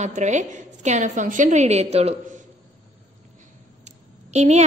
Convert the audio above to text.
മാത്രമേ scanf function read ചെയ്യത്തുള്ളൂ. ഇനി.